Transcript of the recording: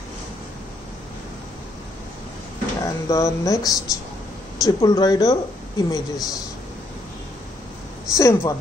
And the next triple rider images, same for